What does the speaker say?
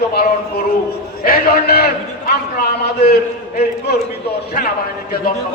পালন করুক। এই জন্য আমরা আমাদের এই গর্বিত সেনাবাহিনীকে ধন্যবাদ।